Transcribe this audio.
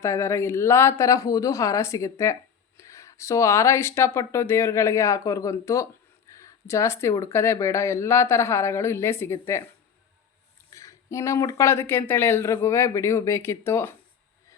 ಇದ್ದಾರೆ. ಎಲ್ಲ ಥರ ಹೂದು ಹಾರ ಸಿಗುತ್ತೆ. ಸೊ ಹಾರ ಇಷ್ಟಪಟ್ಟು ದೇವ್ರುಗಳಿಗೆ ಹಾಕೋರ್ಗಂತೂ ಜಾಸ್ತಿ ಹುಡ್ಕೋದೇ ಬೇಡ, ಎಲ್ಲ ಥರ ಹಾರಗಳು ಇಲ್ಲೇ ಸಿಗುತ್ತೆ. ಇನ್ನು ಮುಡ್ಕೊಳ್ಳೋದಕ್ಕೆ ಅಂತೇಳಿ ಎಲ್ರಿಗೂ ಬಿಡಿ ಹೂ ಬೇಕಿತ್ತು.